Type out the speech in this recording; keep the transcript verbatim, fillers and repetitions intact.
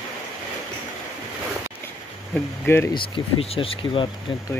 अगर इसके फीचर्स की बात करें तो।